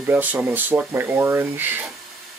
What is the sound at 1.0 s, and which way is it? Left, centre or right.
Speech, right.